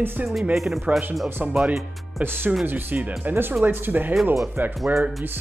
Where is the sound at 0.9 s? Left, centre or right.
Centre.